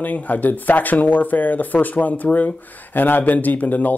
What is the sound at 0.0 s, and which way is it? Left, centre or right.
Speech, left.